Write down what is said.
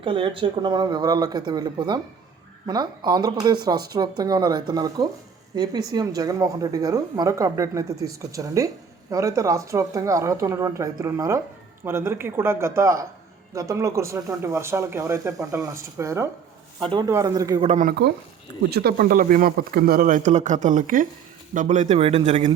ఇక లేట్ చేయకుండా మనం వివరాల్లోకి అయితే వెళ్ళిపోదాం. మన ఆంధ్రప్రదేశ్ రాష్ట్ర వ్యాప్తంగా ఉన్న రైతన్నలకు ఏపీ సీఎం జగన్మోహన్ రెడ్డి గారు మరొక అప్డేట్ని అయితే తీసుకొచ్చారండి. ఎవరైతే రాష్ట్ర వ్యాప్తంగా అర్హత ఉన్నటువంటి రైతులు ఉన్నారో వారందరికీ కూడా గతంలో కురిసినటువంటి వర్షాలకు ఎవరైతే పంటలు నష్టపోయారో అటువంటి వారందరికీ కూడా మనకు ఉచిత పంటల బీమా పథకం ద్వారా రైతుల ఖాతాలకి డబ్బులు అయితే వేయడం జరిగింది.